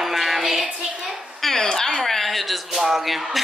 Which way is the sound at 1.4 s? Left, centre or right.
Centre.